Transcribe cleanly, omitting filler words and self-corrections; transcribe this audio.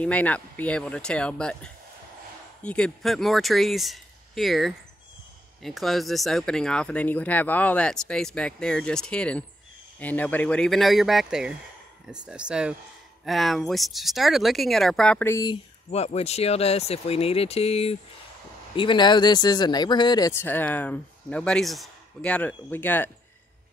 You may not be able to tell, but you could put more trees here and close this opening off, and then you would have all that space back there just hidden, and nobody would even know you're back there and stuff. So we started looking at our property, what would shield us if we needed to. Even though this is a neighborhood, it's nobody's, we got